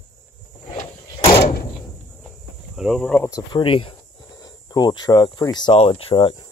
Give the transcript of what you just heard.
But overall, it's a pretty cool truck, pretty solid truck.